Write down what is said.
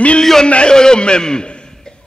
Milyonè yo yo menm.